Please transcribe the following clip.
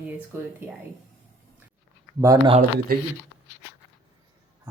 સ્કૂલથી આવી. 12:37 થઈ ગઈ.